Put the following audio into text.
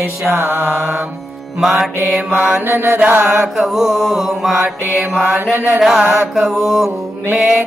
શ્યામ. માટે માનન રાખવું, માટે માનન રાખવું. મેં.